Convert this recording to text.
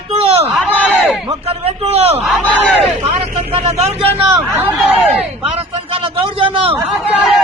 మొక్కలు పెట్టుడు, ఫారెస్ట్ అధికారుల దౌర్జన్యం, ఫారెస్ట్ అధికారుల దౌర్జన్యం.